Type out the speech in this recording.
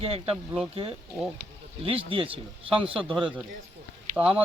একটা ব্লকে ও লিস্ট দিয়েছিল সংসদ ধরে ধরে। তো আমার।